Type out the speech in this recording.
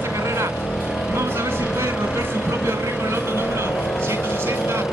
Carrera. Vamos a ver si puede romper su propio récord el auto número 160.